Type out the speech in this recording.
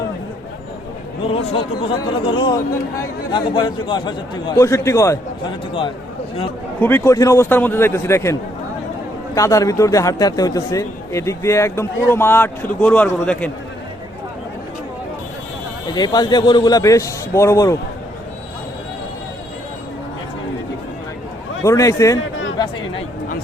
গরু 70-75 গরু, তাকে 65 কয়, 66 কয়। 65 কয়। 66 কয়। খুবই কঠিন অবস্থার মধ্যে যাইতেছি, দেখেন কাদার ভিতর দিয়ে হাঁটতে হাঁটতে হইতেছে। এদিক দিয়ে একদম পুরো মাঠ শুধু গরু আর গরু। দেখেন এই যে এই পাশ দিয়ে গরুগুলা বেশ বড় বড় গরু নিয়ে আইছেন।